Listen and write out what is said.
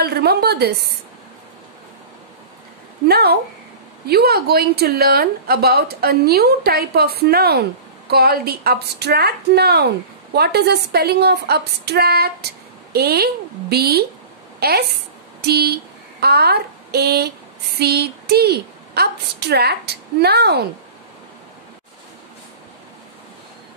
Remember this. Now, you are going to learn about a new type of noun called the abstract noun. What is the spelling of abstract? A B S T R A C T. Abstract noun.